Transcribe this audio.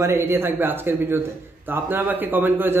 এটাই থাকবে আজকের ভিডিওতে। তো আপনারা আমাকে কমেন্ট করে।